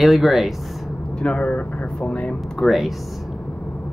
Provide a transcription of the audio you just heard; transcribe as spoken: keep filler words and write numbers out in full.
Hailey Grace. Do you know her, her full name? Grace.